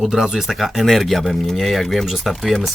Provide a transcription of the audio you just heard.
Od razu jest taka energia we mnie, nie? Jak wiem, że startujemy z